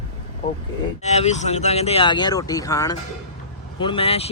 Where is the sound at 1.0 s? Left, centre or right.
Centre.